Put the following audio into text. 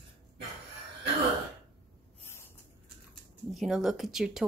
You gonna look at your toy?